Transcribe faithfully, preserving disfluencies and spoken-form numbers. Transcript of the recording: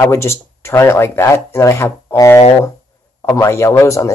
I would just turn it like that, and then I have all of my yellows on the